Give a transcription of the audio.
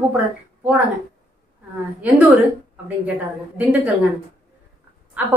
கூப்பிட்றேன், போனாங்க. எந்த ஊர் அப்படின்னு கேட்டாருங்க. திண்டுக்கல்ங்க. அப்போ.